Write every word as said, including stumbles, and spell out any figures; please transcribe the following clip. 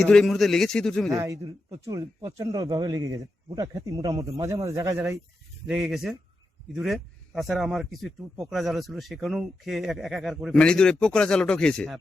ইঁদুর এই মুহূর্তে লেগেছে ইঁদুর জমিতে? হ্যাঁ, ইঁদুর প্রচুর প্রচণ্ডভাবে লেগে গেছে, গোটা খেতি মোটামুটি মাঝে মাঝে জায়গায় জায়গায় লেগে গেছে ইঁদুরে। তাছাড়া আমার কিছু একটু পোকরা জাল ছিল, সেখানেও খেয়ে এক- একাকার করে মানে ইঁদুরে পোকরা চালোটাও খেয়েছে। হ্যাঁ।